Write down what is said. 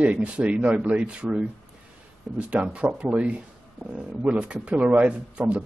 You can see no bleed through. It was done properly. Will have capillarated from the